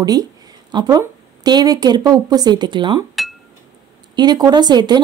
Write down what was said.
பொடி, அப்புறம் தேவைக்கேற்ப உப்பு சேர்த்துக்கலாம். இது கூட சேர்த்து.